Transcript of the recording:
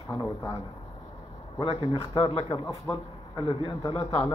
سبحانه وتعالى، ولكن يختار لك الأفضل الذي أنت لا تعلم.